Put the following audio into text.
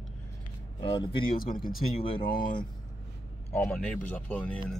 The video is going to continue later on. All my neighbors are pulling in.